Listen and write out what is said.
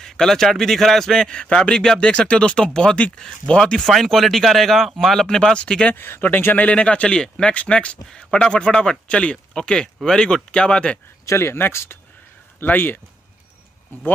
Colour chart भी दिख रहा है इसमें, फैब्रिक भी आप देख सकते हो दोस्तों, बहुत ही फाइन क्वालिटी का रहेगा माल अपने पास, ठीक है। तो टेंशन नहीं लेने का। चलिए नेक्स्ट नेक्स्ट, फटाफट फटाफट, चलिए okay very good, क्या बात है। चलिए नेक्स्ट लाइए।